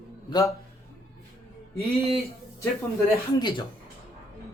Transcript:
그러니까 이 제품들의 한계죠.